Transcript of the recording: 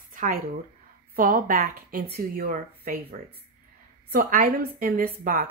Titled, Fall Back into Your Favorites. So items in this box.